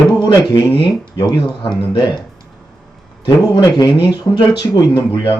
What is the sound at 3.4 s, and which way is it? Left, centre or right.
Speech, left.